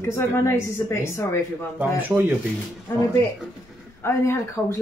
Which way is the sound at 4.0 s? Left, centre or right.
Left.